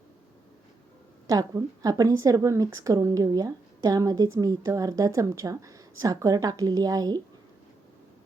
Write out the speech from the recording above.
टाकून आपण हे सर्व मिक्स करून घेऊया. त्यामध्येच मी इथं अर्धा चमचा साखर टाकलेली आहे.